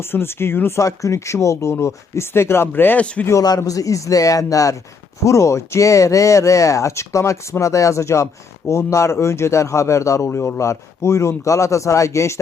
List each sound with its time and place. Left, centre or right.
0.0 s speech: left
0.8 s speech: left
3.0 s a man's voice: centre
3.6 s a man's voice: left